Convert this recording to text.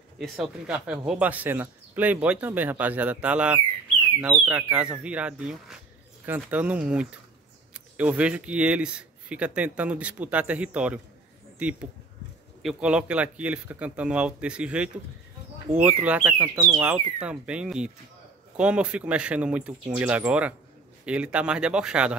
Esse é o trinca-ferro rouba a cena. Playboy também, rapaziada. Tá lá na outra casa viradinho, cantando muito. Eu vejo que eles ficam tentando disputar território. Tipo, eu coloco ele aqui, ele fica cantando alto desse jeito. O outro lá tá cantando alto também. Como eu fico mexendo muito com ele agora, ele tá mais debochado.